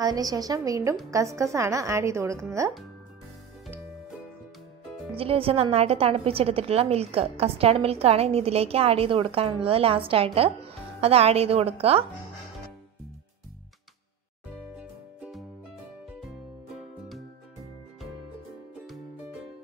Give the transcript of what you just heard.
അതിനുശേഷം വീണ്ടും കസ്കസാണ് ആഡ് ചെയ്ത് കൊടുക്കുന്നത്. ഫ്രിഡ്ജിൽ വെച്ച് നന്നായിട്ട് തണുപ്പിച്ചെടുത്തിട്ടുള്ള മിൽക്ക്, കസ്റ്റാർഡ് മിൽക്കാണ് ഇനി ഇതിലേക്ക് ആഡ് ചെയ്ത് കൊടുക്കാനുള്ളത്. ലാസ്റ്റായിട്ട് അത് ആഡ് ചെയ്ത് കൊടുക്കുക.